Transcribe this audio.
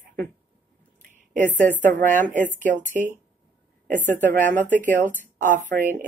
It says the ram is guilty. It says the ram of the guilt offering.